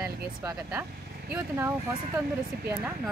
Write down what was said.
ಚಾನಲ್ಗೆ ಸ್ವಾಗತ. ಇವತ್ತು ನಾವು ಹೊಸತೊಂದು ರೆಸಿಪಿಯನ್ನು.